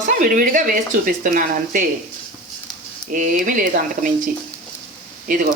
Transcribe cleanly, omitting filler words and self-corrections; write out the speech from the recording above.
విడివిడిగా వేసి చూపిస్తున్నాను అంతే, ఏమీ లేదు అంతకు మించి. ఇదిగో.